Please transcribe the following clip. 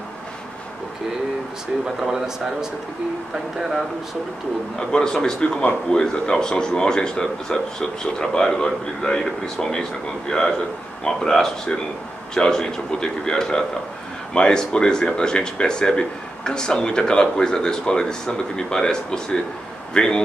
Porque você vai trabalhar nessa área, você tem que estar inteirado sobre tudo, né? Agora só me explica uma coisa, tá? O São João, a gente sabe do seu trabalho, lá no Brilho da Ilha, principalmente, né, quando viaja, um abraço, você não... Tchau, gente, eu vou ter que viajar e tal. Mas, por exemplo, a gente percebe, cansa muito aquela coisa da escola de samba que me parece que você vem.